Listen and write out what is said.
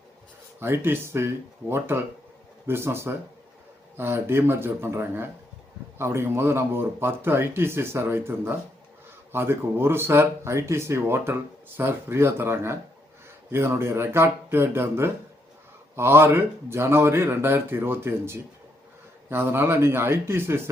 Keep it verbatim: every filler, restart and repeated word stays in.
ITC hotel பிஸ்னஸை டீமர்ஜர் பண்ணுறாங்க. அப்படிங்கும்போது நம்ம ஒரு பத்து ஐடிசி ஷேர் வைத்திருந்தால் அதுக்கு ஒரு share ITC hotel share ஃப்ரீயாக தராங்க. இதனுடைய ரெக்கார்ட் டேட் வந்து ஆறு ஜனவரி ரெண்டாயிரத்தி இருபத்தி அஞ்சு. அதனால் நீங்கள் ஐடிசி.